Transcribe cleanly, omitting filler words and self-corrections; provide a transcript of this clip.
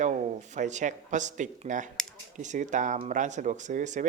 จ้าไฟแช็กพลาสติกนะ ที่ซื้อตามร้านสะดวกซื้อเซเว